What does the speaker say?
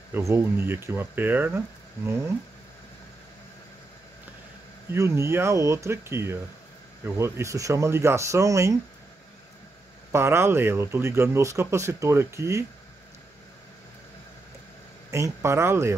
Eu vou unir aqui uma perna num e unir a outra aqui, ó. Isso chama ligação em paralelo. Eu tô ligando meus capacitores aqui em paralelo.